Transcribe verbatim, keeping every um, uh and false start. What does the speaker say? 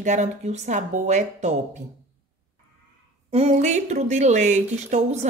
Garanto que o sabor é top. Um litro de leite, estou usando.